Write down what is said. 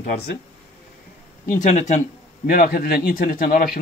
Tarzı. İnternetten merak edilen, internetten araştırma.